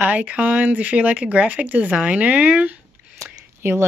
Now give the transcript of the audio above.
Icons. If you're like a graphic designer, you'll love.